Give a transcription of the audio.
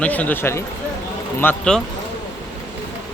অনেক সুন্দর শাড়ি, মাত্র।